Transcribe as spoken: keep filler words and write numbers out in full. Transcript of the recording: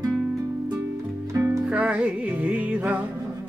Kay hirap.